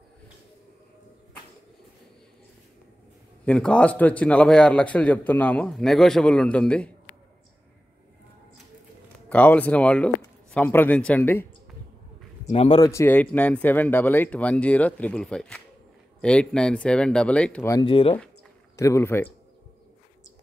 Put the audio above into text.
దీని కాస్ట్ వచ్చి 46 లక్షలు చెప్తున్నాము, నెగోషియబుల్ ఉంటుంది. కావలసిన వాళ్ళు సంప్రదించండి. నెంబర్ వచ్చి 8978810555, 8978810555.